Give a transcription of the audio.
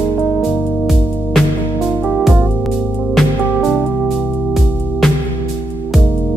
(no speech)